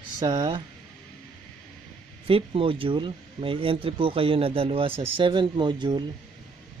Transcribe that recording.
Sa fifth module, may entry po kayo na dalawa sa seventh module.